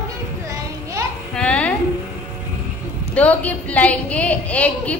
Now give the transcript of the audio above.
हाँ, दो गिफ्ट लाएंगे, एक गिफ्ट।